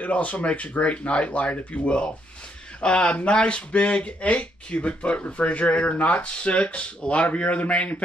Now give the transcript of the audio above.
It also makes a great nightlight, if you will. Nice big 8 cubic foot refrigerator, not 6. A lot of your other manufacturers.